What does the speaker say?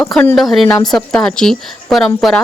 अखंड हरिनाम सप्ताहाची परंपरा.